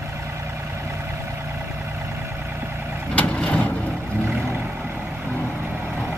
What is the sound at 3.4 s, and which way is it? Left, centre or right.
Vehicle, left.